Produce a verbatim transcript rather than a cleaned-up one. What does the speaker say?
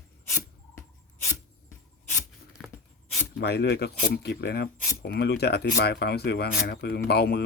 ใบเลื่อยก็คมกริบเลยนะครับ ผมไม่รู้จะอธิบายความรู้สึกว่าไงนะคือเบามือ